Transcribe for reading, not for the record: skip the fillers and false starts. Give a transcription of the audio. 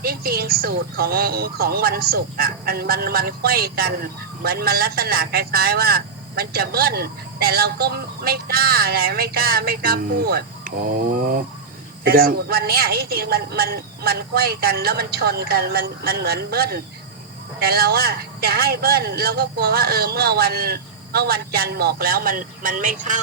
ที่จริงสูตรของวันศุกร์อ่ะมันไขว้กัน เหมือนมันลักษณะคล้าย ๆ ว่ามันจะเบิ้ล แต่เราก็ไม่กล้าไงไม่กล้าพูด อ๋อ แสดง แต่สูตรวันเนี้ยที่จริงมันไขว้กันแล้วมันชนกันมันเหมือนเบิ้ล แต่เราอะจะให้เบิ้ลเราก็กลัวว่าเออเมื่อวันจันทร์บอกแล้วมันไม่เข้า